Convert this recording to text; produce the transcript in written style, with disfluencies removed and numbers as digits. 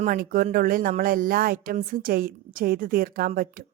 മണിക്കൂറിന്റെ ഉള്ളിൽ നമ്മളെല്ലാ ഐറ്റംസും ചെയ്ത് തീർക്കാൻ പറ്റും.